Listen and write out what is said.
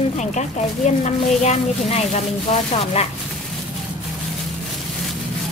Thành các cái viên 50 g như thế này và mình vo tròn lại.